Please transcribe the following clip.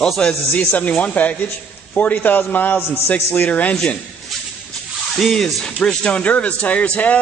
Also has a Z71 package, 40,000 miles and 6-liter engine. These Bridgestone Duravis tires have